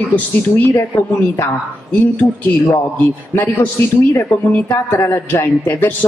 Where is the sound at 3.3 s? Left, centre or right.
Left.